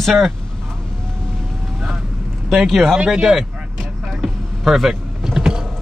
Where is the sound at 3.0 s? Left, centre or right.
Centre.